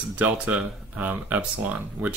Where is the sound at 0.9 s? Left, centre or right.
Right.